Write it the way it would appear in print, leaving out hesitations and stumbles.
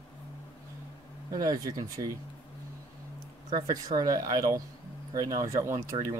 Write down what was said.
And as you can see, graphics card at idle right now is at 131.